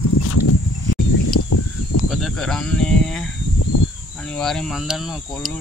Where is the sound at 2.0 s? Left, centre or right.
Centre.